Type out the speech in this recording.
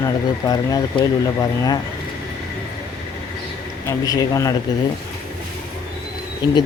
நடக்குது பாருங்கள். அந்த கோயில் உள்ளே பாருங்கள், அபிஷேகம் நடக்குது. இங்கே.